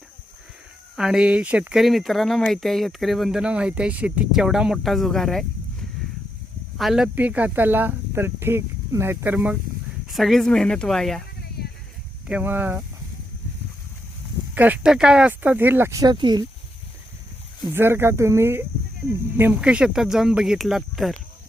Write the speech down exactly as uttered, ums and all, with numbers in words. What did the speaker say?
आणि शेतकरी मित्रांना माहिती आहे, शेतकरी बंधूंना माहिती आहे, शेती केवढा मोठा जुगार आहे. आलं पीक हाताला तर ठीक, नाहीतर मग सगळीच मेहनत वाया. तेव्हा कष्ट काय असतात हे लक्षात येईल जर का तुम्ही नेमकं शेतात जाऊन बघितलात तर.